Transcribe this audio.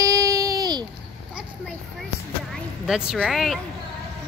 That's my first dive. That's right.